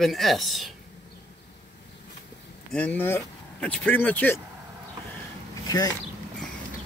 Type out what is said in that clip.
And that's pretty much it. Okay.